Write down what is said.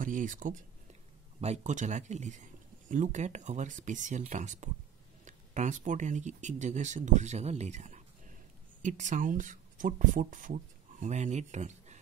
और ये इसको बाइक को चला के ले जाए। Look at our special transport. Transport यानी कि एक जगह से दूसरी जगह ले जाना। It sounds foot foot foot when it runs.